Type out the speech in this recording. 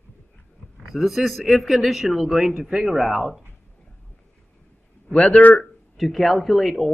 So this is if condition, we're going to figure out whether to calculate.